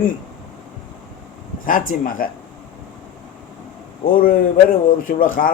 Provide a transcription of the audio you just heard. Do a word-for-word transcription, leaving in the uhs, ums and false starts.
சாட்சியமாக ஒருவர் ஒரு சில கால.